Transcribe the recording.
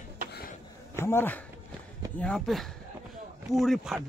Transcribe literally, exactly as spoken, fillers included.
हमारा यहाँ पे पूरी फट।